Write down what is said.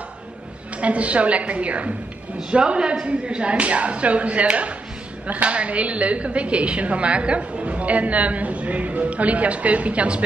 En het is zo lekker hier. Zo leuk dat jullie hier zijn. Ja, zo gezellig. We gaan er een hele leuke vacation van maken. En Olivia's keukentje aan het